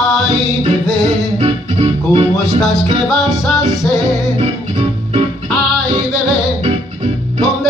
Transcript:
Ay, bebé, ¿cómo estás? ¿Qué vas a hacer? Ay, bebé, ¿dónde?